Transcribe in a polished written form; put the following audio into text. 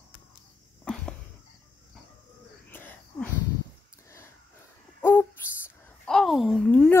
Oops. Oh no.